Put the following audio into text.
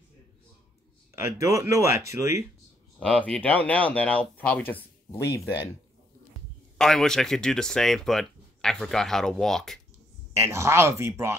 I don't know, actually. If you don't know, then I'll probably just leave then. I wish I could do the same, but I forgot how to walk. And how have you brought